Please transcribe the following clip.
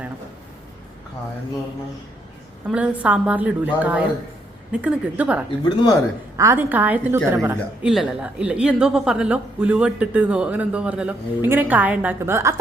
കായം എന്ന് പറഞ്ഞാ? നമ്മള് സാമ്പാറിലിടൂലേ കായം? നിക്ക് നിക്ക്, ഇത് പറ. ഇവിടുന്ന് മാറ്. ആദ്യം കായത്തിന്റെ ഉത്തരം പറ. എനിക്കറിയില്ല. ഇല്ലല്ല ഇല്ല, ഈ എന്തോ ഇപ്പൊ പറഞ്ഞല്ലോ, ഉലുവ ഇട്ടിട്ട് അങ്ങനെ എന്തോ പറഞ്ഞല്ലോ. എങ്ങനെ കായ ഉണ്ടാക്കുന്നത്?